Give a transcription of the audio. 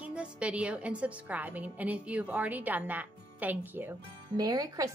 This video and subscribing, and if you've already done that, thank you. Merry Christmas.